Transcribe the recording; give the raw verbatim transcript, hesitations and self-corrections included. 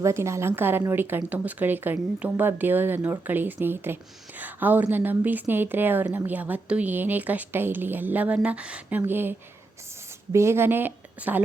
ಇವತ್ತಿನ ಅಲಂಕಾರ ನೋಡಿ ಕಣ್ ತುಂಬಿಸ್ಕೊಳ್ಳಿ, ಕಣ್ ತುಂಬ ದೇವರನ್ನ ನೋಡ್ಕೊಳ್ಳಿ ಸ್ನೇಹಿತರೆ. ಅವ್ರನ್ನ ನಂಬಿ ಸ್ನೇಹಿತರೆ, ಅವ್ರು ನಮ್ಗೆ ಯಾವತ್ತೂ ಏನೇ ಕಷ್ಟ ಇರಲಿ ಎಲ್ಲವನ್ನು ನಮಗೆ ಬೇಗನೆ ಸಾಲ್ವ್.